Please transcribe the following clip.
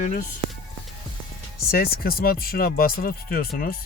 Ses kısma tuşuna basılı tutuyorsunuz.